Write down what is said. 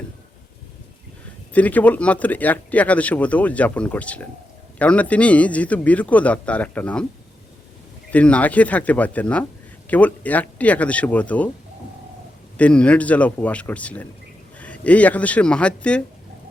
তিনি কেবল মাত্র একটি একাদশী ব্রত উদযাপন করছিলেন, কেননা তিনি যেহেতু বৃকোদর তার একটা নাম, তিনি না খেয়ে থাকতে পারতেন না। কেবল একটি একাদশী ব্রত তিনি নির্জলা উপবাস করছিলেন। এই একাদশীর মাহাত্ম্যে।